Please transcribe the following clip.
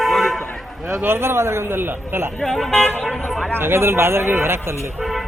जोरदार बाजार घेऊन चालला. चला, सगळेजण बाजार घेऊन घरात चालले.